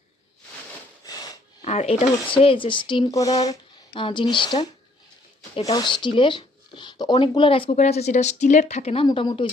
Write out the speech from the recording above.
আর এটা হচ্ছে এই যে স্টিম করার জিনিসটা, এটাও স্টিলের। তো অনেকগুলো রাইস কুকার আছে যেটা স্টিলের থাকে না, মোটামুটি।